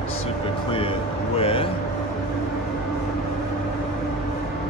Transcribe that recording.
Super clear where.